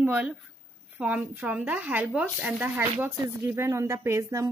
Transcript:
From the help box, and the help box is given on the page number.